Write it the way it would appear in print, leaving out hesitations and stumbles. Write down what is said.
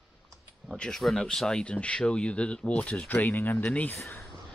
I'll just run outside and show you the water's draining underneath.